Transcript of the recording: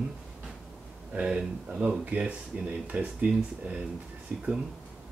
And a lot of gas in the intestines and cecum.